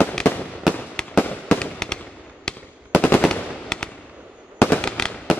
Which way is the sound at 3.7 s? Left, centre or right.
Centre.